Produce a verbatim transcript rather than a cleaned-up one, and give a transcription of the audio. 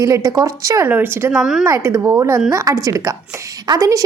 ഇതിലിട്ട് കുറച്ച് വെള്ളം ഒഴിച്ചിട്ട് നന്നായിട്ട് ഇതുപോലെ ഒന്ന് അടിച്ചെടുക്കാം. അതിന്.